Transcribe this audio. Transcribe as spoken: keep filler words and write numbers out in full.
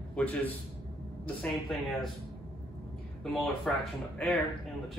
Which is the same thing as the molar fraction of air in the tube.